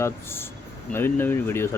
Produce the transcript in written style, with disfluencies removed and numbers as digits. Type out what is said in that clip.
नवीन नवीन video.